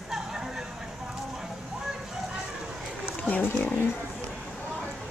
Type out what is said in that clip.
Can you hear?